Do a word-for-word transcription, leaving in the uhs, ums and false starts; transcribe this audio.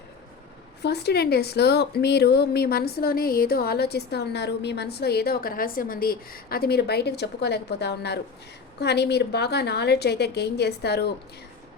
First ten డేస్లో మీరు మీ మనసులోనే ఏదో ఆలోచిస్తూ ఉన్నారు. మీ మనసులో ఏదో ఒక రహస్యం ఉంది, అది మీరు బయటకు చెప్పుకోలేకపోతా ఉన్నారు. కానీ మీరు బాగా నాలెడ్జ్ అయితే గెయిన్ చేస్తారు.